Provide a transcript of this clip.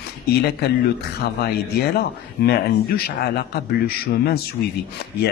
الا كان le travail ديالها ما عندوش علاقة ب le chemin suivi.